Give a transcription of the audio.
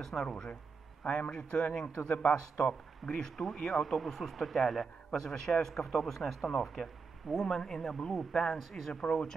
Снаружи. I am returning to the bus stop. Grįžtu į autobusų stotelę. Возвращаюсь к автобусной остановке. Woman in a blue pants is approaching.